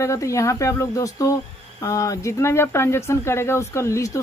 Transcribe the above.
तो यहाँ पे आप लोग दोस्तों जितना भी आप ट्रांजैक्शन करेगा उसका लिस्ट।